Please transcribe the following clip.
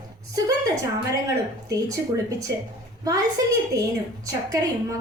സുഗന്ധ ചാമരങ്ങളും തേച്ചു കുളിപ്പിച്ച് വാത്സല്യ തേനും ചക്കരയുമ്മ.